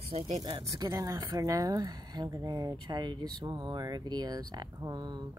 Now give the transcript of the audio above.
So I think that's good enough for now. I'm gonna try to do some more videos at home.